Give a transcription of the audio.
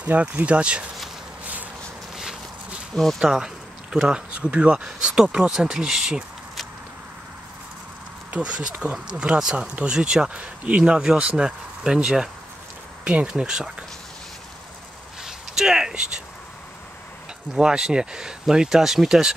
Jak widać, no ta, która zgubiła 100% liści, to wszystko wraca do życia i na wiosnę będzie piękny krzak. Cześć! Właśnie, no i teraz mi też.